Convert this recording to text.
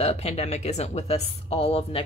The pandemic isn't with us all of next